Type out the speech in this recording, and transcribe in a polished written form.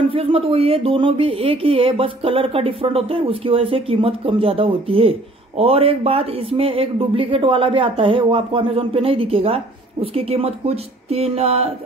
Confuse मत होइए, दोनों भी एक ही है, बस कलर का डिफरेंट होता है, उसकी वजह से कीमत कम ज़्यादा होती है। और एक बात, इसमें एक डुप्लीकेट वाला भी आता है, वो आपको अमेज़न पे नहीं दिखेगा, उसकी कीमत कुछ 3